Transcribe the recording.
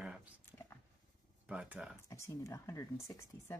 Perhaps. Yeah. But I've seen it 167.